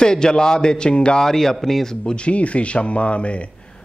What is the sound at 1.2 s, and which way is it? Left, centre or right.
Speech, centre.